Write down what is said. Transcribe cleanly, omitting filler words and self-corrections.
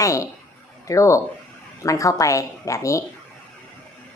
ลูกมันเข้าไปแบบนี้